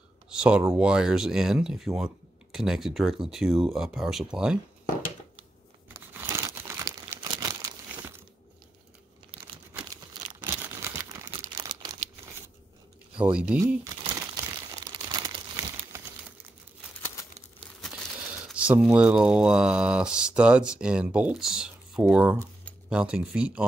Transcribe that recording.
Solder wires in if you want to connect it directly to a power supply. LED. Some little studs and bolts for mounting feet